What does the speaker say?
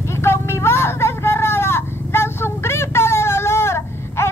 Y con mi voz desgarrada lanzo un grito de dolor.